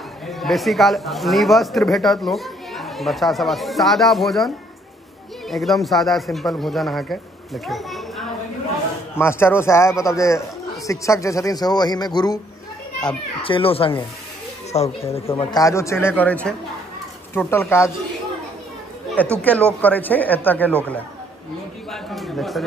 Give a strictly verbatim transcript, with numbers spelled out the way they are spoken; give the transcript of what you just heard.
बेसी काल निवस्त्र भेटत लोक बच्चा सब, आ सादा भोजन, एकदम सादा सिंपल भोजन अहाँके। देखियौ मास्टरो साहेब, मतलब जे शिक्षक जे छथिन सेहो एहिमे गुरु आ चेलो संगे सबके। देखियौ काजो चेले करै छै, टोटल काज एतुके लोक करै छै, एतऽके लोक लए। देख।